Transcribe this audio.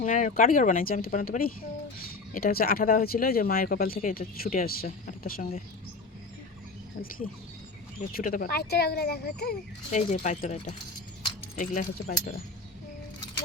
হ্যাঁ, কারিগর বানাইছে, আমি তো বানাতে পারি। এটা হচ্ছে আঠা দেওয়া হয়েছিল যে মায়ের কপাল থেকে এটা ছুটে আসছে আঠাটার সঙ্গে, বুঝলি? এটা ছুটাতে পার। পাইতরাগুলো দেখো তো। এই যে পাইতরা, এটা এগুলা হচ্ছে পাইতরা।